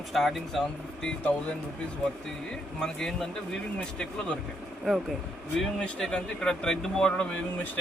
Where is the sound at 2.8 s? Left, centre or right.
Centre.